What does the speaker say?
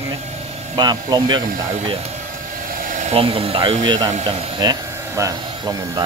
នេះបាទផ្លុំវាកម្ដៅវាផ្លុំកម្ដៅវាតាមអញ្ចឹងណាបាទផ្លុំកម្ដៅ។